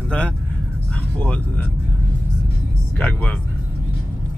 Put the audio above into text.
Да? Вот, как бы.